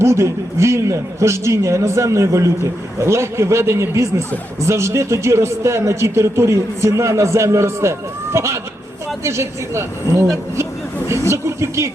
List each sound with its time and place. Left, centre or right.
0.0 s a man's voice: right